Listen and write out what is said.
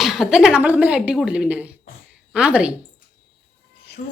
അതന്നെ, നമ്മൾ തമ്മിൽ അടി കൂടില്ല പിന്നെ. ആ പറയും.